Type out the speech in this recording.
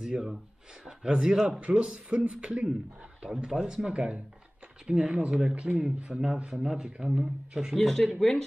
Rasierer. Rasierer plus 5 Klingen. Das ist mal geil. Ich bin ja immer so der Klingen-Fanatiker, ne? Hier steht.